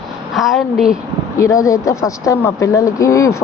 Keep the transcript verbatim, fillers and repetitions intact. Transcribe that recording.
Hi అండి, ఈరోజు అయితే ఫస్ట్ టైం మా పిల్లలకి.